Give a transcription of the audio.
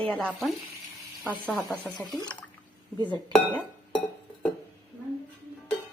याला आपण 5-6 तासासाठी भिजत ठेवूया.